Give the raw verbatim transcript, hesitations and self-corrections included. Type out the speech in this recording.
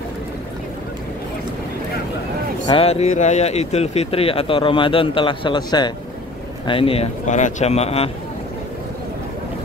Hari Raya Idul Fitri atau Ramadan telah selesai. Nah ini ya para jamaah.